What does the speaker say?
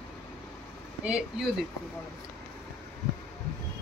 ये यो देखो भाई।